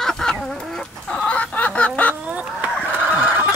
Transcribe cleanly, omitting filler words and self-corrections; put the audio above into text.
(no speech)